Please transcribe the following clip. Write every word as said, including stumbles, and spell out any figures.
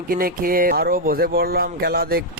কিনে খেয়ে আরো বসে পড়লাম খেলা দেখতে।